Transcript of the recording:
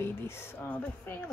These, oh, they're fairly